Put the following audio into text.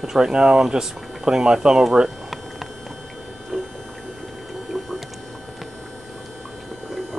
Which right now I'm just putting my thumb over it.